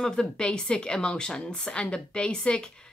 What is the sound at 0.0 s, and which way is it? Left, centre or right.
Speech, centre.